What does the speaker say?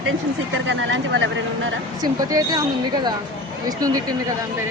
Attention seeker కానీ అలాంటి వాళ్ళు ఎవరైనా ఉన్నారా? సింపతి అయితే ఆమె ఉంది కదా, విష్ణు తిట్టింది కదా, ఆమె పేరు.